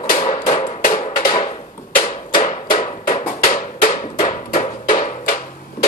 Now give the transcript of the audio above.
(no speech)